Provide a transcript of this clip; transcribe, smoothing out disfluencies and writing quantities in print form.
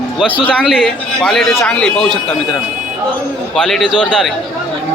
वस्तू चांगली आहे, क्वालिटी चांगली आहे, पाहू शकता मित्रांनो, क्वालिटी जोरदार आहे.